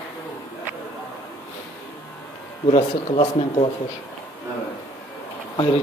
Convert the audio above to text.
Burası Klasmen Kuaför. Evet. Ayrıca.